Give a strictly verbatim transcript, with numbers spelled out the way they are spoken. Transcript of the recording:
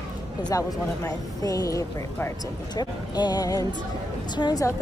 because that was one of my favorite parts of the trip. And it turns out